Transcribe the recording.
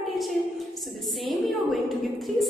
છે. So the same, you are going to give three.